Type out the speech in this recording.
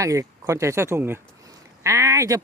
างเอกคนใจเสื้อทุ่งนี่ อ้ายจะ